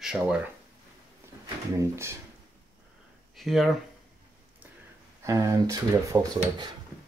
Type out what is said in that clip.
Shower unit here, and we have Volkswagen.